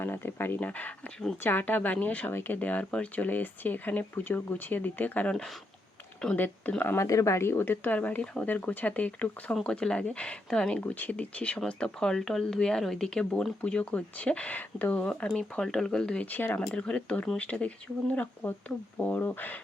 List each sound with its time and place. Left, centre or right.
0.0 s speech: left
6.3 s speech: left
6.9 s speech: left; by 13.2 s centre
13.7 s speech: centre
16.2 s speech: left
16.6 s speech: centre
18.4 s speech: left